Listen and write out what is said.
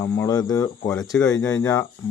നമ്മളിത് കുലച്ച് കഴിഞ്ഞ് കഴിഞ്ഞാൽ.